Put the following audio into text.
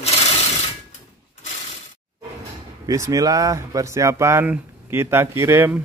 Bismillah, persiapan kita kirim.